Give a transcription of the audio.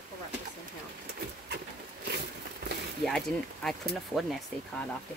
I'll wrap this in here. Yeah, I couldn't afford an SD card after.